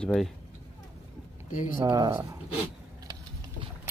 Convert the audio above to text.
ભાઈ. હા.